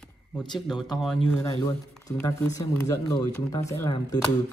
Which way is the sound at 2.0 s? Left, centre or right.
Centre.